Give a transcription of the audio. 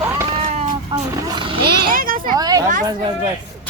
बस बस बस बस.